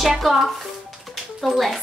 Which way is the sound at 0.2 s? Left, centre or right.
Centre.